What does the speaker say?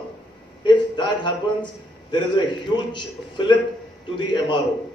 If that happens, there is a huge fillip to the MRO.